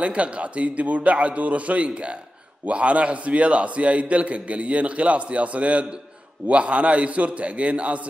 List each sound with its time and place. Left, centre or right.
0.0 s a man's voice: right